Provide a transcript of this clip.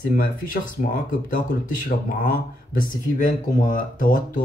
ما في شخص معاك بتاكل وبتشرب معاه، بس في بينكم توتر.